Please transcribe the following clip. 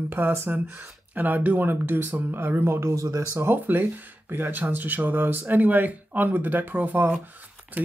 Person, and I do want to do some remote duels with this, so hopefully we get a chance to show those. Anyway, on with the deck profile. So